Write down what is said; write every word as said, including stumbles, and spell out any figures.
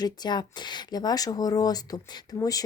Життя, для вашого росту, тому що.